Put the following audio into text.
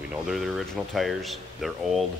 We know they're the original tires. They're old.